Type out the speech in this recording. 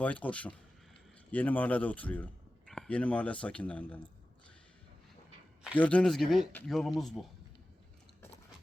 Vahit Kurşun. Yeni mahallede oturuyorum. Yeni mahalle sakinlerinden. Gördüğünüz gibi yolumuz bu.